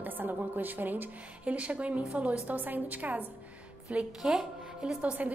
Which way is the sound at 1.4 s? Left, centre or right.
Right.